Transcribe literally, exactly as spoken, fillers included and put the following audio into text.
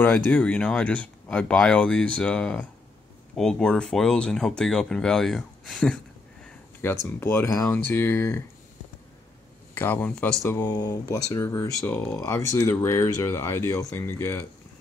What I do, you know, I just I buy all these uh, old border foils and hope they go up in value. I got some Bloodhounds here, Goblin Festival, Blessed Reversal. Obviously the rares are the ideal thing to get.